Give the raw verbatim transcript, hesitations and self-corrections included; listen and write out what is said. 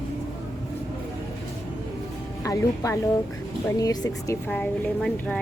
Aloo palak paneer sixty five, lemon rice.